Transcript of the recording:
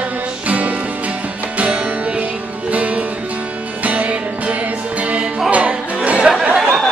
Machine.